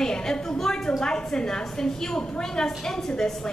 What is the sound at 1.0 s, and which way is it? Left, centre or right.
A woman's voice, centre.